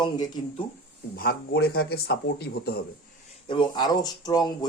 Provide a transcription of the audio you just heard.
সঙ্গে কিন্তু ভাগ্যরেখাকে সাপোর্টিভ হতে হবে এবং আরও স্ট্রং।